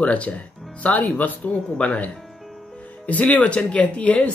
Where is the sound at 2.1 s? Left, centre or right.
Centre.